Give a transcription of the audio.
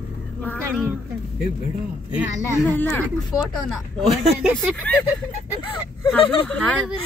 ಬೇಡ. ಫೋಟೋನ. ಅದು.